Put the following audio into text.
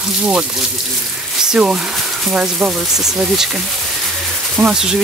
Вот. Все, Вайс балуется с водичкой. У нас уже